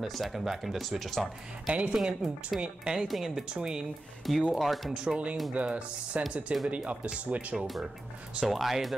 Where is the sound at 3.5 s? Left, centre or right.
Right.